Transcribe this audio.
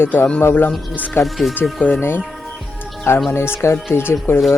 তো আমি ভাবলাম স্কারটি অ্যাচিভ করে নেই, আর মানে স্কারটি অ্যাচিভ করে দেওয়ার।